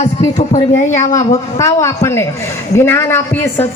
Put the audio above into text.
વ્યાસપીઠ ઉપર બેહી આવા વક્તાઓ આપણને જ્ઞાન આપી.